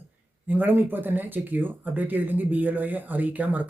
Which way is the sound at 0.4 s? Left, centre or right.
Right.